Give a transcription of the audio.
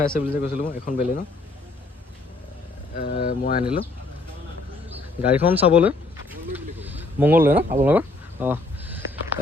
আছে বুলি যে কৈছিলোঁ মই, এখন বেলেনো মই আনিলোঁ গাড়ীখন চাবলৈ। মংগলদৈ ন আপোনালোকৰ? অঁ।